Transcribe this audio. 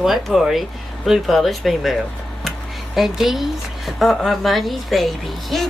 White Party, Blue Polish female. And these are Armani's babies. Yeah,